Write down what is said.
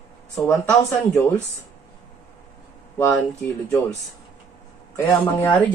So, 1,000 joules, 1 kilojoules. Kaya mangyari